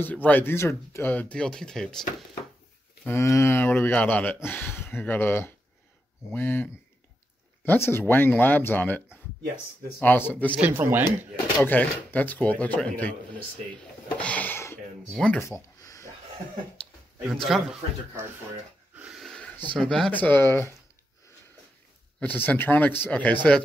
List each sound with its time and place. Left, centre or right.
0.0 s speech: left
1.1 s speech: centre
3.1 s speech: left
3.6 s speech: left
10.7 s speech: right
11.6 s speech: left
14.1 s a sound: left
15.2 s speech: centre
15.8 s a sound: left
16.8 s a sound: centre
17.3 s a man's voice: centre
19.8 s speech: centre
20.1 s speech: left
22.2 s speech: left